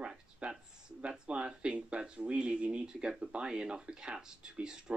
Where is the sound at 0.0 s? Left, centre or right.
Centre.